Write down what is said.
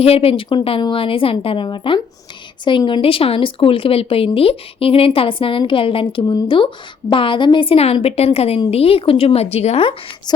Hair పెంచుకుంటాను అనేసి అంటారనమాట. So ఇంకోండి షాను స్కూల్కి వెళ్ళిపోయింది. ఇంక నేను తలస్నానానికి వెళ్ళడానికి ముందు బాదం వేసి నానబెట్టాను కదండి కొంచెం మజ్జిగ. సో.